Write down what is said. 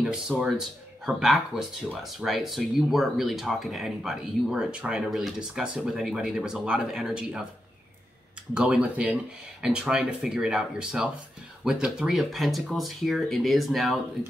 Of Swords, her back was to us, right? So you weren't really talking to anybody. You weren't trying to really discuss it with anybody. There was a lot of energy of going within and trying to figure it out yourself. With the Three of Pentacles here, it is now,